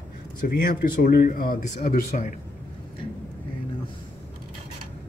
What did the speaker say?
So we have to solder this other side, and.